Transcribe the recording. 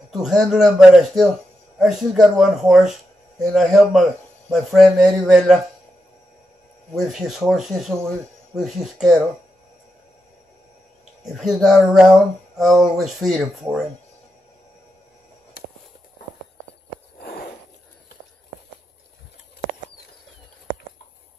To handle them, but I still got one horse, and I help my friend Eddie Vela with his horses and with his cattle. If he's not around, I always feed him for him.